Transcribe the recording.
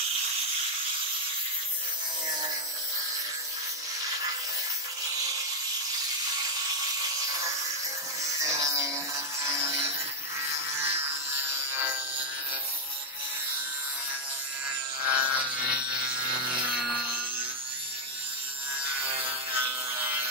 (no speech)